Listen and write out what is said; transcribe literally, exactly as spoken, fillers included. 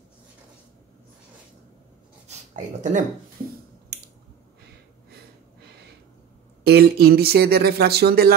Ahí lo tenemos. El índice de refracción del